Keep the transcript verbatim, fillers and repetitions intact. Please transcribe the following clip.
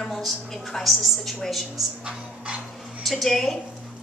Animals in crisis situations. Today,